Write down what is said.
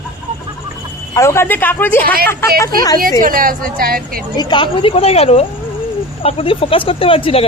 আর ওখান থেকে কাকরুজি নিয়ে চলে আসবে চায়ের কেটলি। এই কাকরুজি কোথায় গেল? কাকরুজি ফোকাস করতে পারছি না।